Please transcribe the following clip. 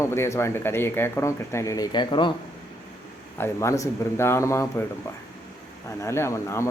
உபதேசம் வாங்கிட்டு கதையை கேட்குறோம், கிருஷ்ணலீலையை கேட்குறோம், அது மனசு பிருந்தாவனமாக போயிடும்பா. அதனால் அவன் நாம.